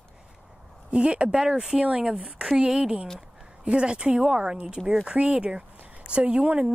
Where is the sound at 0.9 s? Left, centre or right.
Right.